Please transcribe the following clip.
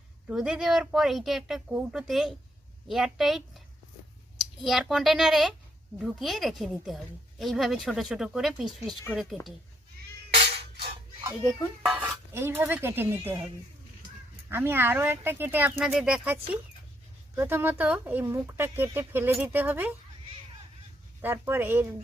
রোদে দেওয়ার পর এইটা একটা কৌটোতে এয়ারটাইট এয়ার কন্টেনারে ঢুকিয়ে রেখে দিতে হবে। এইভাবে ছোট ছোট করে পিস পিস করে কেটে, এই দেখুন, এইভাবে কেটে নিতে হবে। আমি আরও একটা কেটে আপনাদের দেখাচ্ছি। প্রথমত এই মুখটা কেটে ফেলে দিতে হবে। তারপর এর